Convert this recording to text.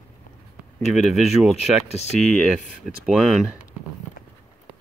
Give it a visual check to see if it's blown.